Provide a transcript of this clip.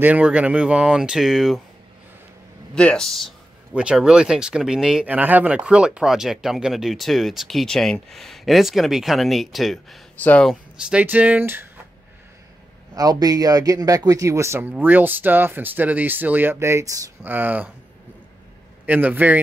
Then we're going to move on to this, which I really think is going to be neat. And I have an acrylic project I'm going to do too. It's a keychain, and it's going to be kind of neat too. So stay tuned. I'll be getting back with you with some real stuff instead of these silly updates in the very